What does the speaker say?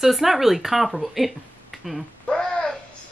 So it's not really comparable.